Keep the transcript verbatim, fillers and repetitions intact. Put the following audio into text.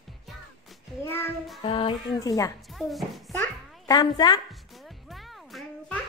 Rồi, hình gì nhỉ? Tam giác. Tam giác. Tam giác.